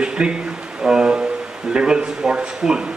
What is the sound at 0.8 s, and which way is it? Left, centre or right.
Music, centre.